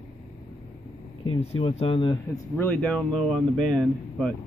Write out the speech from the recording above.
Can't even see what's on the, it's really down low on the band, but